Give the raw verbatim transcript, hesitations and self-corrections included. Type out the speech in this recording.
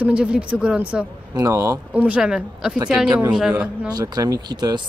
To będzie w lipcu gorąco. No. Umrzemy. Oficjalnie Tak jak Gabi umrzemy. No. mówiła, że kremiki to jest.